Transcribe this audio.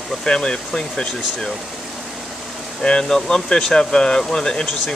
family of clingfishes do. And the lumpfish have one of the interesting